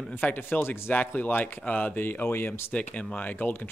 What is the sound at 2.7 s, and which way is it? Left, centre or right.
Speech, left.